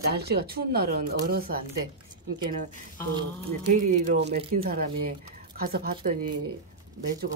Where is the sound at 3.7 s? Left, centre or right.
Right.